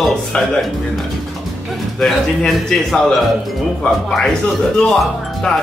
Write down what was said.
肉塞在里面拿去烤。对啊，今天介绍了5款白色的丝袜，大。